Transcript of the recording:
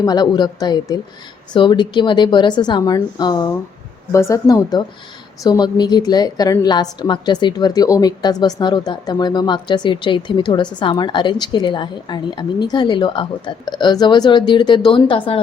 मला उरकता येतील. सो डिक्कीमध्ये बरंचसं सामान बसत नव्हतं. सो मग मी घेतलं आहे, कारण लास्ट मागच्या सीटवरती ओम एकटाच बसणार होता, त्यामुळे मग मागच्या सीटच्या इथे मी थोडंसं सामान अरेंज केलेलं आहे आणि आम्ही निघालेलो आहोत. जवळजवळ 1.5 ते 2 तासानंतर.